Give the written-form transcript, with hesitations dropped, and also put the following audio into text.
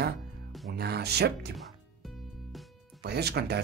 Una séptima. ¿Puedes contar?